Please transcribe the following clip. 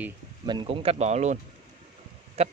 Mình cũng cắt bỏ luôn. Cắt.